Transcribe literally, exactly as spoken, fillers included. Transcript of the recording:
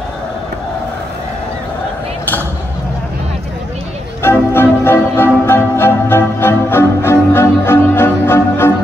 (no speech)